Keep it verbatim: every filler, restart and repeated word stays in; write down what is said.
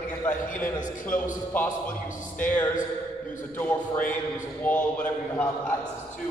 Get that heel in as close as possible. Use the stairs, use a door frame, use a wall, whatever you have access to.